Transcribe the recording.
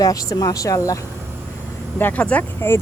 আসছে মাশাআল্লাহ। দেখা যাক। এই।